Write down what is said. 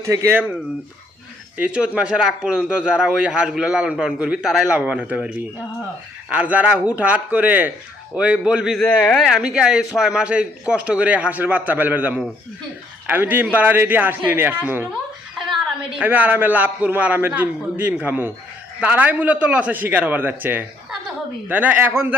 থেকে এই চৈত মাসের আগ পর্যন্ত যারা ওই হাঁসগুলো লালন পালন করবি তারাই লাভবান হতে পারবি। আর যারা হুট হাট করে ওই বলবি যে "এই, আমি কি এই 6 মাস এই কষ্ট করে হাঁসের বাচ্চা ফেলবে যাবো, আমি ডিম পাড়া রেডি হাঁস কিনে নিয়ে আসবো, আমি আরামে লাভ করবো, আরামে ডিম ডিম খামো, তারাই মূলত লসের শিকার হবার যাচ্ছে, তা তো হবেই। তাই না? এখন।